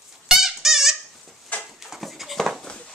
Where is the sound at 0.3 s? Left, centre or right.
Centre.